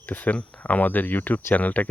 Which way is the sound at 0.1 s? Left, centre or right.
Left.